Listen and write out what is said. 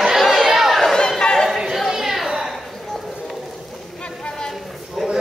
Come on, Carla.